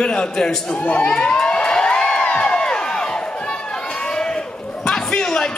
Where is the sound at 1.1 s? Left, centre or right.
Centre.